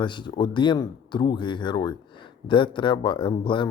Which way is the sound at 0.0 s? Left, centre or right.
Centre.